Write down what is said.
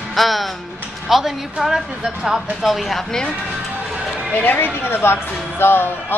All the new product is up top. That's all we have new. And everything in the boxes is all